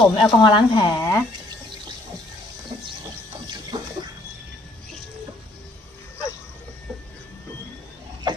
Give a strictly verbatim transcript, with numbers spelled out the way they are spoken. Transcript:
มแอลกอฮอล์ล้างแผล